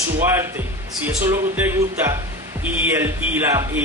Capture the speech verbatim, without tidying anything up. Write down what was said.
Su arte, si eso es lo que usted gusta y, el, y, la, y